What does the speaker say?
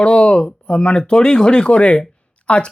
বড় মানে তড়িঘড়ি করে আজ।